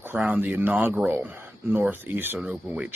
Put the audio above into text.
Crowned the inaugural Northeastern Openweight